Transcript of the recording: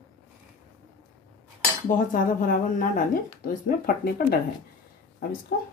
बहुत ज़्यादा भरा हुआ ना डालें तो इसमें फटने का डर है। अब इसको